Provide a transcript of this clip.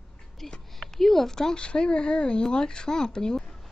You have Trump's favorite hair and you like Trump and you.